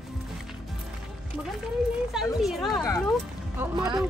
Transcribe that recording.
Maganda rin ngayon sa Almira, no? Oo. Kalmadong.